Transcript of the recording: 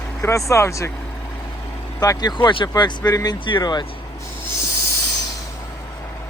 Красавчик. Так і хоче поекспериментувати.